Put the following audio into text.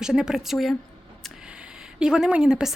Вже не працює. І вони мені написали.